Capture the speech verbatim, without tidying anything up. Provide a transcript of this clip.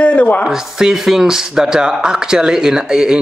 To see things that are actually in, in.